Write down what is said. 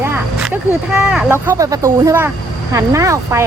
อ่ะก็คือถ้าเราเข้าไปประตูใช่ป่ะหันหน้าออกไป